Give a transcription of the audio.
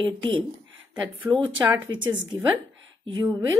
18, that flow chart which is given, you will